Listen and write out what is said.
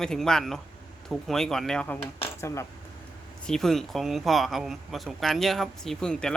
ไม่ถึงบ้านเนาะถูกหวยก่อนแล้วครับผมสำหรับ สีผึ้งของหลวงพ่อครับผมประสบการณ์เยอะครับสีผึ้งแต่ละ